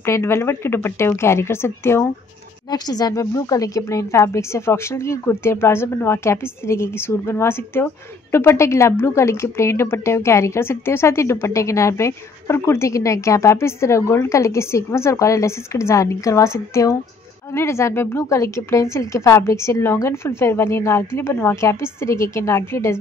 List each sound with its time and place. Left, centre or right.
0.0 s a woman's voice: left
2.7 s a woman's voice: left
17.6 s a woman's voice: left